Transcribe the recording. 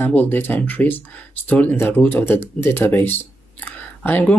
Sample data entries stored in the root of the database. I am going